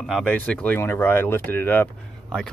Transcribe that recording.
Now basically, whenever I lifted it up, I